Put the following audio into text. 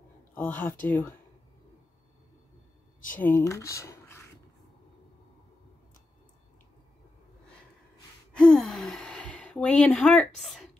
I'll have to change. Weighing hearts.